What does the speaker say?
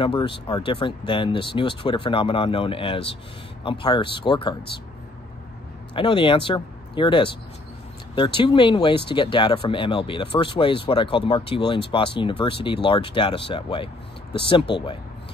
Numbers are different than this newest Twitter phenomenon known as umpire scorecards? I know the answer. Here it is. There are two main ways to get data from MLB. The first way is what I call the Mark T. Williams Boston University large data set way, the simple way.